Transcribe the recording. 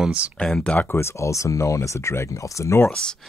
And Darko is also known as the Dragon of the North.